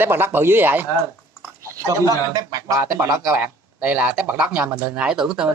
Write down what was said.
Tép bạc đất bự dưới vậy. Wow, tép bạc đất các bạn. Đây là tép bạc đất nha, mình từ nãy tưởng.